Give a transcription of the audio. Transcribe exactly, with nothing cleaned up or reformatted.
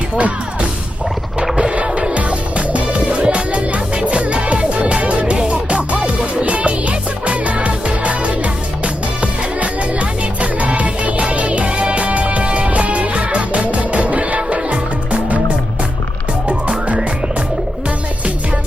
มามาชื่นช่ำ.